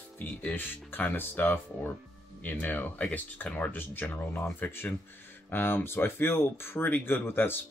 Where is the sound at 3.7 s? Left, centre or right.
Left.